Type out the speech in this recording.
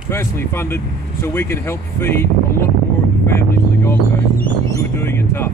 Personally funded so we can help feed a lot more of the families on the Gold Coast who are doing it tough.